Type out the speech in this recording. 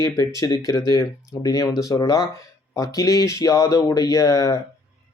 பெற்றிருக்கிறது அப்படின்னே வந்து சொல்லலாம். அகிலேஷ் யாதவுடைய.